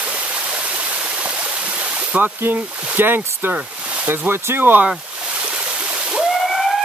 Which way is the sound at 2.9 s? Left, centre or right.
Right.